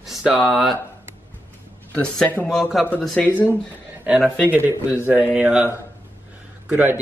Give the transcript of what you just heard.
Start the second World Cup of the season, and I figured it was a good idea.